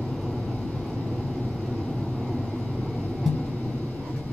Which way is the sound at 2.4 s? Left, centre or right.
Centre.